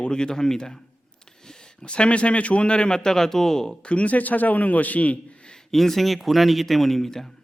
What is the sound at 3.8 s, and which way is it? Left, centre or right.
A man's voice, left.